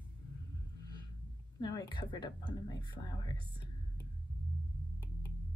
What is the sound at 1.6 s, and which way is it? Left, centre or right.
Speech, centre.